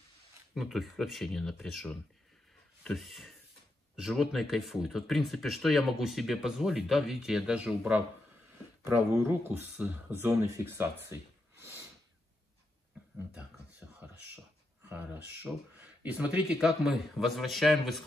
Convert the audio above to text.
Ну, то есть вообще не напряжен. То есть животное кайфует. Вот, в принципе, что я могу себе позволить, да, видите, я даже убрал правую руку с зоны фиксации. Вот так вот, все хорошо. Хорошо. И смотрите, как мы возвращаем в исходное.